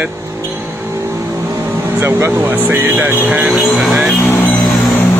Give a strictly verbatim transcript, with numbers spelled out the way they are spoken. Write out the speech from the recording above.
زوجته السيدة جيهان السادات.